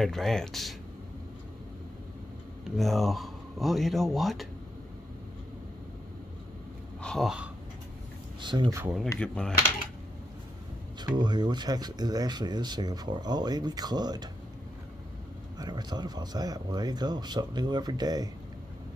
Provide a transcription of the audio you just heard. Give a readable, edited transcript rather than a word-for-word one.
Advance. No. Oh, you know what? Huh. Singapore. Let me get my tool here. Which hex is actually is Singapore? Oh, hey, we could. I never thought about that. Well, there you go. Something new every day.